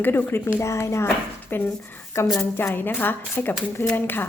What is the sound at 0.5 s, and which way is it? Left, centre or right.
A woman's voice, left.